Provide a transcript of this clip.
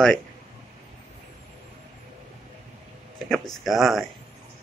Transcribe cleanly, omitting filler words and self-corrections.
Check out the sky.